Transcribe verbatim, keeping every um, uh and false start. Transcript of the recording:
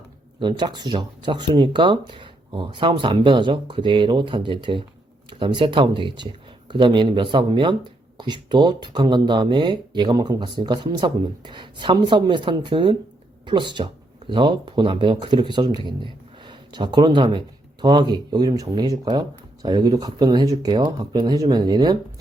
이건 짝수죠. 짝수니까 어, 상함수 안 변하죠. 그대로 탄젠트. 그 다음에 세타 오면 되겠지. 그 다음에 얘는 몇 사분면? 구십 도 두 칸 간 다음에 얘가만큼 갔으니까 삼 사분면. 삼 사분면 탄젠트는 플러스죠. 그래서 부호는 안 변하고 그대로 이렇게 써주면 되겠네. 자, 그런 다음에 더하기 여기 좀 정리해 줄까요? 자, 여기도 각변환 해줄게요. 각변환 해주면 얘는